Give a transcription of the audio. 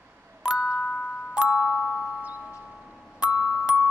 (no speech)